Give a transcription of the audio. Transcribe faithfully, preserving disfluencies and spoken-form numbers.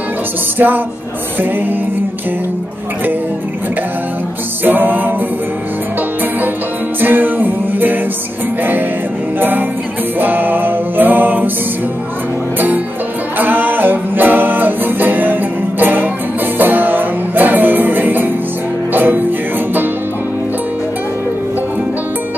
So stop thinking in absolutes. Do this and I'll follow suit. I've nothing but fond memories of you.